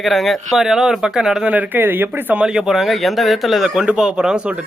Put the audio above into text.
கேக்குறாங்க. மாதிரியெல்லாம் ஒரு பக்கம் நடந்துன்னு இருக்கு. இதை எப்படி சமாளிக்க போறாங்க, எந்த விதத்துல இதை கொண்டு போக போறாங்கன்னு சொல்லிட்டு.